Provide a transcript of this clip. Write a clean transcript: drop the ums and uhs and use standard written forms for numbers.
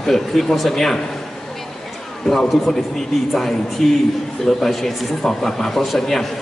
เกิดขึ้นเพราะฉะนั้นเนี่ย เราทุกคนในที่นี้ดีใจที่ Love by Change Season 2กลับมาเพราะฉะนั้นเนี่ย